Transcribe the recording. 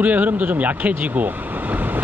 물의 흐름도 좀 약해지고.